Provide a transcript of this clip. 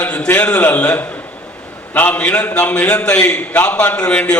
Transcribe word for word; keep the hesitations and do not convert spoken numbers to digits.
இது தேர்தல் அல்ல. நாம் இன நம் இனத்தை காப்பாற்ற வேண்டிய.